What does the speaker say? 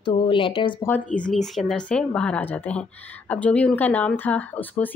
तो लेटर्स बहुत ईज़िली इसके अंदर से बाहर आ जाते हैं। अब जो भी उनका नाम था उसको।